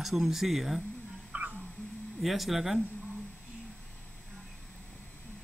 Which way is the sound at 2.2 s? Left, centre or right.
Centre.